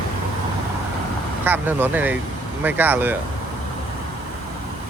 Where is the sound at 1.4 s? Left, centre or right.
Centre.